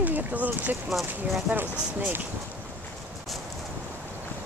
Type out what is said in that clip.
We got the little chipmunk here. I thought it was a snake.